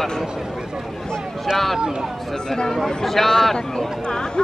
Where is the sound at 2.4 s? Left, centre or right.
Centre.